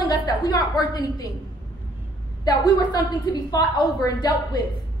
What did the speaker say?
Us that we aren't worth anything, that we were something to be fought over and dealt with.